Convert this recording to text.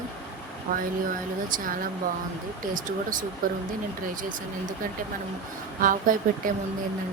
Oil ఆయిల్గా చాలా బాగుంది. Taste కూడా సూపర్ ఉంది. నేను ట్రై చేశాను. ఎందుకంటే మనం ఆవకాయ పెట్టే ముందు ఏంటంటే.